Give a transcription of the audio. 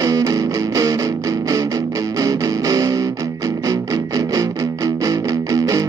(no speech)